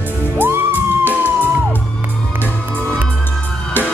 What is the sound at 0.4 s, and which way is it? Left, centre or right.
Music, right.